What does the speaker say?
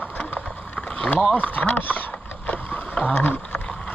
Last hash.